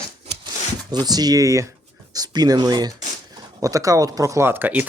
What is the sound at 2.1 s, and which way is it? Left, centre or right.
Speech, right.